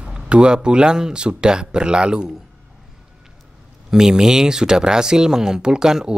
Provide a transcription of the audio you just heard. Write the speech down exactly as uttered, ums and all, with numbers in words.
Dua bulan sudah berlalu. Mimi sudah berhasil mengumpulkan uang.